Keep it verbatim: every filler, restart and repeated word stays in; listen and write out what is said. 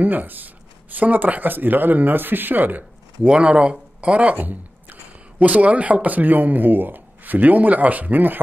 الناس. سنطرح أسئلة على الناس في الشارع ونرى آرائهم. وسؤال الحلقة اليوم هو: في اليوم العاشر من.